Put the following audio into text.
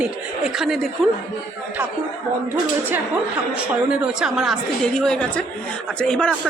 এখানে দেখুন ঠাকুর বন্ধ রয়েছে এখন, ঠাকুর শয়নে রয়েছে। আমার আসতে দেরি হয়ে গেছে। আচ্ছা, এবার আপনার।